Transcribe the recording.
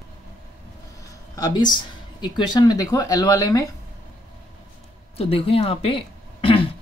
अब इस इक्वेशन में देखो एल वाले में, तो देखो यहाँ पे।